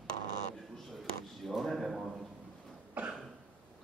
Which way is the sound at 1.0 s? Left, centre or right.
Centre.